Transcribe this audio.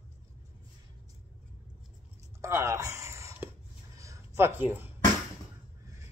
Ah, fuck you.